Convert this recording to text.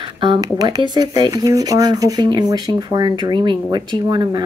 What is it that you are hoping and wishing for and dreaming? What do you want to